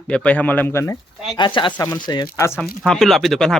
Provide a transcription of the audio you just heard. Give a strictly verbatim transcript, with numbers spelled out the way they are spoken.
બે પૈસા મળે એમ કરીને. અચ્છા, આ સામાન છે, આ સામાન. હા, પેલું આપી દો પહેલા.